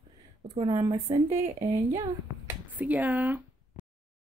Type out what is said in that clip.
What's going on on my Sunday, and yeah, see ya.